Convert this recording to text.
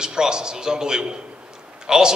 Process. It was unbelievable. I also